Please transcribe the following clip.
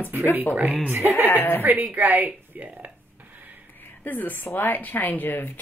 It's pretty great. Yeah. It's pretty great. Yeah. This is a slight change of